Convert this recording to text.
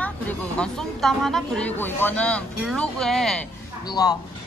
그리고 이건 쏨땀 하나, 그리고 이거는 블로그에 누가